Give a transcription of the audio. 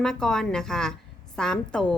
มาก่อนนะคะสามโต